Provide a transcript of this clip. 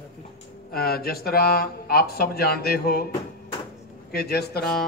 جس طرح آپ سب جاندے ہو کہ جس طرح۔